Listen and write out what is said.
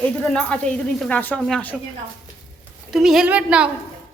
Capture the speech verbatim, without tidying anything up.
এই দুটো নাও। আচ্ছা, এই দুটো নিতে হবে না, আসো, আমি আসো, তুমি হেলমেট নাও।